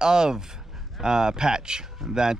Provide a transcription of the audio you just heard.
Of patch that